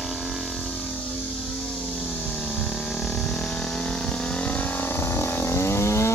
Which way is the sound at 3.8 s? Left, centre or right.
Left.